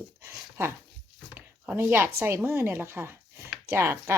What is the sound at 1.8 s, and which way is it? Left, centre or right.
Speech, right.